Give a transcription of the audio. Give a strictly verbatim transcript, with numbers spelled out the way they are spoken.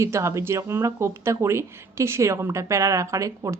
দিতে হবে, যেরকম আমরা কোপ্তা করি ঠিক সেরকমটা প্যারার আকারে করতে।